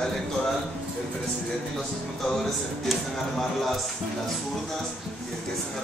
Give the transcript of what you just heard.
Electoral, el presidente y los escrutadores empiezan a armar las urnas y empiezan a